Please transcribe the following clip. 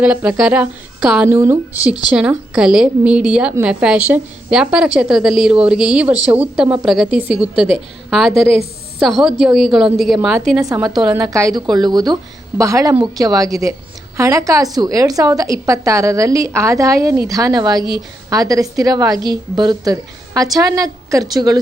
ಪ್ರಕಾರ ಕಾನೂನು, ಶಿಕ್ಷಣ, ಕಲೆ, ಮೀಡಿಯಾ, ಫ್ಯಾಷನ್, ವ್ಯಾಪಾರ ಕ್ಷೇತ್ರದಲ್ಲಿ ಇರುವವರಿಗೆ ಈ ವರ್ಷ ಉತ್ತಮ ಪ್ರಗತಿ ಸಿಗುತ್ತದೆ. ಆದರೆ ಸಹೋದ್ಯೋಗಿಗಳೊಂದಿಗೆ ಮಾತಿನ ಸಮತೋಲನ ಕಾಯ್ದುಕೊಳ್ಳುವುದು ಬಹಳ ಮುಖ್ಯವಾಗಿದೆ. ಹಣಕಾಸು: 2026ರಲ್ಲಿ ಆದಾಯ ನಿಧಾನವಾಗಿ ಆದರೆ ಸ್ಥಿರವಾಗಿ ಬರುತ್ತದೆ. ಅಚಾನಕ್ ಖರ್ಚುಗಳು.